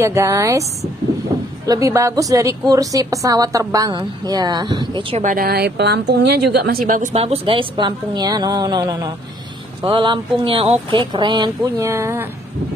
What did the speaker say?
Ya guys, lebih bagus dari kursi pesawat terbang ya. Kece badai. Pelampungnya juga masih bagus-bagus guys, pelampungnya. No no no no. Pelampungnya oke, keren punya.